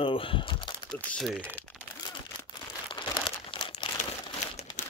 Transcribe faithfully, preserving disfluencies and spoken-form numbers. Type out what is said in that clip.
So, let's see.